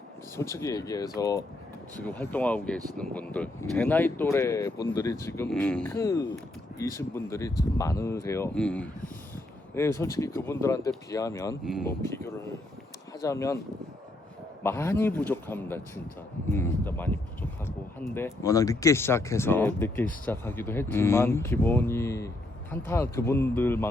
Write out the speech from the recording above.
솔직히 얘기해서 지금 활동하고 계시는 분들, 제 나이 또래 분들이 지금 피크이신 분들이 참 많으세요. 예, 솔직히 그분들한테 비하면 뭐 비교를 하자면 많이 부족합니다, 진짜. 진짜 많이 부족하고 한데 워낙 늦게 시작해서. 예, 늦게 시작하기도 했지만 기본이 탄탄 그분들만.